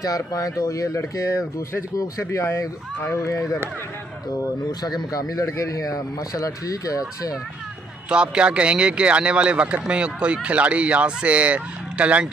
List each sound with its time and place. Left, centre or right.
0.0 s speech: left
4.3 s speech: left
8.1 s speech: centre